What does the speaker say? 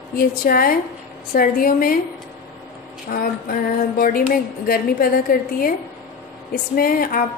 ये चाय सर्दियों में बॉडी में गर्मी पैदा करती है। इसमें आप।